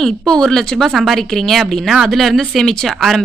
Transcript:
இப்போ 1 லட்ச ரூபாய் சம்பாதிக்கிறீங்க அப்படின்னா அதுல இருந்து சேமிச்சு ஆரம்பி.